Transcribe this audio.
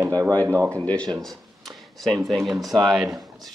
And I ride in all conditions. Same thing inside. It's